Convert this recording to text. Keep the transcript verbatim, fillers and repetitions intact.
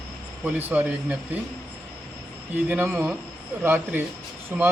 Police వారి విజ్ఞప్తి. ఈ దినము రాత్రి సుమారు.